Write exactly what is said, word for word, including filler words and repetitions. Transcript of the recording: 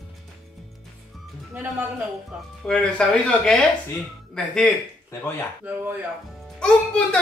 Menos mal que me gusta. Bueno, ¿sabéis lo que es? Sí. Decir. Cebolla. Cebolla. Un punto.